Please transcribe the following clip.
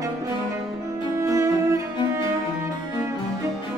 (no speech)